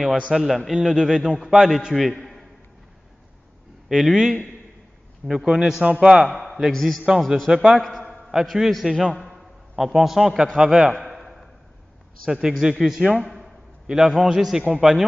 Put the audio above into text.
وسلم. Il ne devait donc pas les tuer. Et lui, ne connaissant pas l'existence de ce pacte, a tué ces gens en pensant qu'à travers cette exécution, il a vengé ses compagnons.